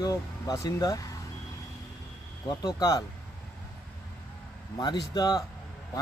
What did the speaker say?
বাসিন্দা। গতকাল মারিশদা।